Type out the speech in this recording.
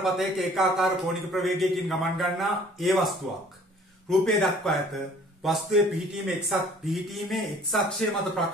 පථයක ඒකාකාර කෝණික ප්‍රවේගයකින් ගමන් ගන්නා ඒ වස්තුවක් රූපයේ දක්වා ඇත. වස්තුවේ පිහිටීමේ එක්ස් අක්ෂය මත.